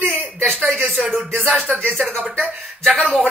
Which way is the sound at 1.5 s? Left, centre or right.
Centre.